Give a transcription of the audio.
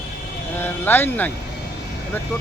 Line নাই। এবার।